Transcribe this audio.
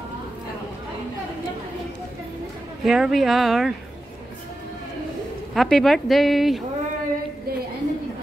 Here we are. Happy birthday! Birthday.